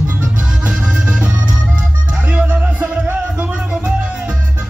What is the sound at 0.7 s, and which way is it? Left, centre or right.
Music, centre.